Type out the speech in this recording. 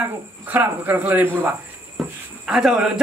खराब कर रखले रे बुढ़वा। आ जाओ।